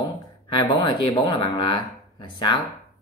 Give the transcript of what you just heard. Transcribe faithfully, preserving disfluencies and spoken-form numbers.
hai mươi bốn là chia bốn là bằng là, là sáu.